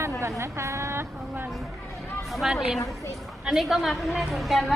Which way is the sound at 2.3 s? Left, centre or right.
Centre.